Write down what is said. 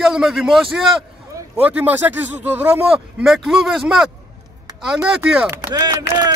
Καταγγέλλουμε δημόσια ότι μας έκλεισε το δρόμο με κλούβες ΜΑΤ. Ανέτεια. Ναι, ναι.